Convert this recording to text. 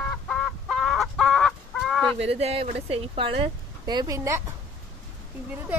ഇവര് ദേ ഇവിടെ സേഫാണ്. പിന്നെ ഇവര്.